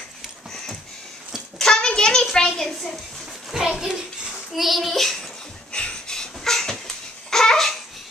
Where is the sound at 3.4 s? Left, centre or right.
Centre.